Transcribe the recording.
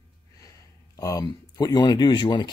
What you want to do is you want to